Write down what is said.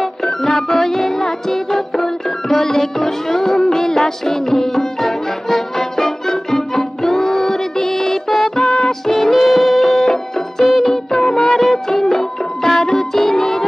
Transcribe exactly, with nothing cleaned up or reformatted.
নব এলাচির ফুল দোলে কুসুম বিলাসিনী। দূর দীপবাসিনী চিনি তোমার চিনি দারুচিনির।